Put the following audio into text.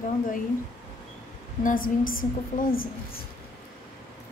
Aí nas 25 florzinhas.